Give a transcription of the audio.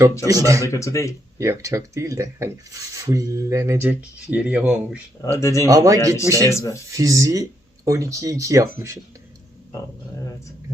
Çok Çok değil. kadar da kötü değil. Yok, çok değil de hani fullenecek yeri yapamamış. Ama dediğim Ama gibi yani işte gitmişsin ezber. Fiziği 12-2 yapmışsın. Allah, evet.